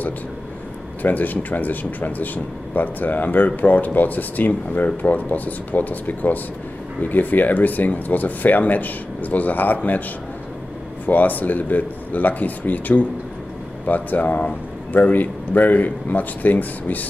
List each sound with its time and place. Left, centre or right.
1.0 s speech: left
11.1 s speech: left